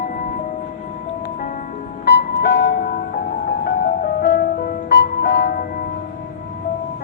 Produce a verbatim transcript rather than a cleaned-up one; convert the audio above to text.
(no speech)